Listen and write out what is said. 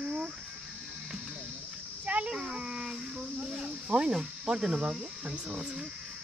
होइन, पर्दैन बाबु, हामीसँग छ।